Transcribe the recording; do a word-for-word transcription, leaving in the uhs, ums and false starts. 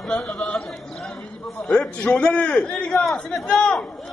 Allez, petit jaune, allez! Allez les gars, c'est maintenant!